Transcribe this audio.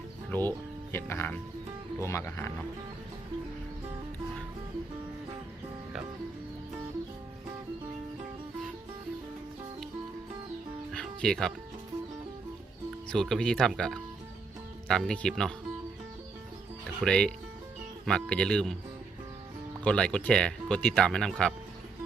โลเฮ็ดอาหาร โลหมักอาหารเนาะ ครับ โอเคครับ สูตรกับวิธีทำก็ตามในคลิปเนาะ ถ้าผู้ใดมักก็อย่าลืม กดไลค์กดแชร์กดติดตามให้นำครับ